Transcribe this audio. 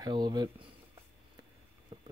Hell of it.